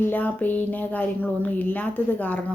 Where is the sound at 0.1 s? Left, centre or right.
Left.